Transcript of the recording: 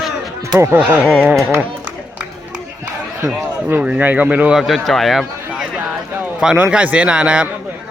โอ้โห ลูกยังไงก็ไม่รู้ครับเจ้าจ่อยครับ ฝั่งโน้นค่ายเสนานะครับ